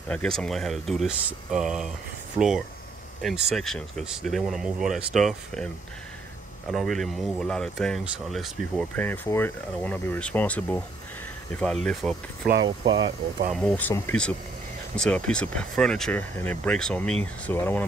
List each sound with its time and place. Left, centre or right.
0.1 s speech: centre
6.7 s speech: centre
12.4 s speech: right
12.8 s speech: centre
13.5 s speech: centre